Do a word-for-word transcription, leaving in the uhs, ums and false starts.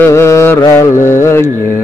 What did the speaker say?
Ralenya.